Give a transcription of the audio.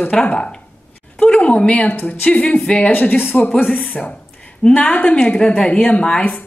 Trabalho. Por um momento, tive inveja de sua posição. Nada me agradaria mais.